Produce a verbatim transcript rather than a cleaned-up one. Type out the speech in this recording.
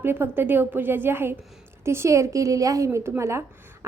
आपली फक्त देवपूजा जी आहे ती शेअर केलेली आहे मी तुम्हाला.